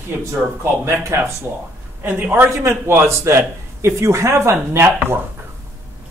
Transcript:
He observed called Metcalfe's law. And the argument was that if you have a network,